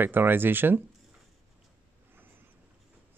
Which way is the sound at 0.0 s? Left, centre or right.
Right.